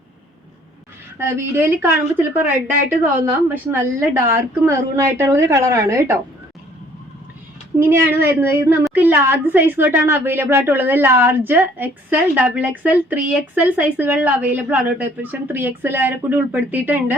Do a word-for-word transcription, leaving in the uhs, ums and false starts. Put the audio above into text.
വീഡിയോയിൽ കാണുമ്പോൾ ചിലപ്പോൾ റെഡ് ആയിട്ട് തോന്നാം, പക്ഷെ നല്ല ഡാർക്ക് മെറൂൺ ആയിട്ടുള്ള ഒരു കളറാണ് കേട്ടോ. ഇങ്ങനെയാണ് വരുന്നത്. ഇത് നമുക്ക് ലാർജ് സൈസ് തൊട്ടാണ് അവൈലബിൾ ആയിട്ടുള്ളത്. Large, X L, double X L, three X L സൈസുകളിൽ available ആണ് കേട്ടോ. ഇപ്രാവശ്യം ത്രീ എക്സ് എൽ വരെ കൂടി ഉൾപ്പെടുത്തിയിട്ടുണ്ട്.